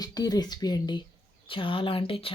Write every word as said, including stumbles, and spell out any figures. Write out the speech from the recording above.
Tasty recipe అండి, చాలా అంటే.